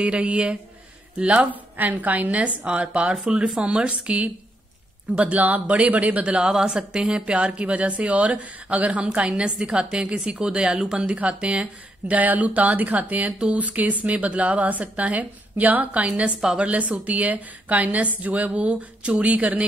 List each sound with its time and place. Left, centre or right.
0.0 s a woman's voice: right
6.3 s speech: centre
9.3 s a woman's voice: centre
11.1 s speech: right